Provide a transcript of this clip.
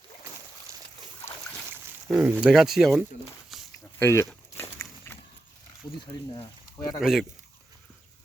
দেখাচ্ছি এখন। এই যে, এই যে।